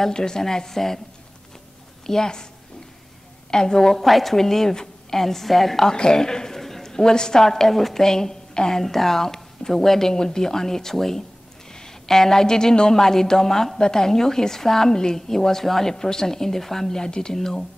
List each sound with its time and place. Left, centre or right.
0.1 s a woman's voice: left
2.0 s a woman's voice: left
3.4 s a woman's voice: left
4.0 s a woman's voice: centre
5.9 s a woman's voice: left
9.6 s a sound: centre
9.8 s a woman's voice: centre